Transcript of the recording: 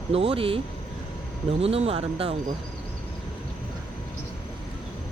노을이 너무너무 아름다운 곳.